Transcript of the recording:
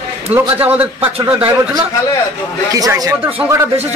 লোক আছে আমাদের, 5-6টা ড্রাইভার ছিল। কি চাইছেন? ওদের সংখ্যাটা বেশি।